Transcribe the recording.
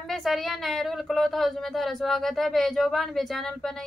बे Haryana rule cloth house में थारा स्वागत है। बे जो बाहण बे चैनल पर नई।